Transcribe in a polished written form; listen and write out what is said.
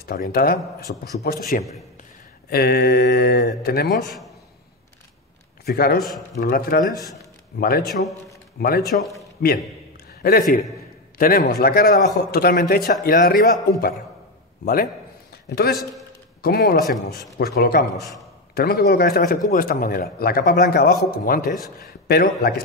Está orientada, eso por supuesto siempre. Tenemos, fijaros, los laterales, mal hecho, mal hecho, bien. Es decir, tenemos la cara de abajo totalmente hecha y la de arriba un par, ¿vale? Entonces, ¿cómo lo hacemos? Pues colocamos, tenemos que colocar esta vez el cubo de esta manera, la capa blanca abajo, como antes, pero la que